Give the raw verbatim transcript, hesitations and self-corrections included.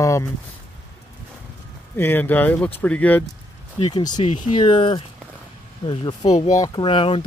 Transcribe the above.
Um, and uh, it looks pretty good. You can see here, there's your full walk around.